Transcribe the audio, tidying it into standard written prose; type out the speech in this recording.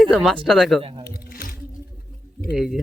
তো মাছটা দেখো, এই যে।